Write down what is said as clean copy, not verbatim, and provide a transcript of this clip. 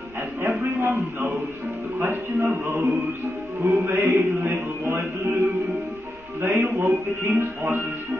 As everyone knows, the question arose, who made Little Boy Blue? They awoke the king's horses.